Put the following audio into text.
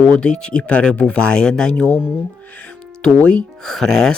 Ходить і перебуває на ньому, той хрест.